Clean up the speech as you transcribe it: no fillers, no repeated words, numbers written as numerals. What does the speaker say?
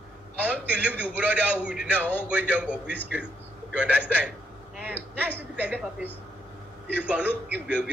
I want to leave the brotherhood now. I want to go jump Bobrisky. You understand? Eh, now you still keep baby for face. If I no keep baby.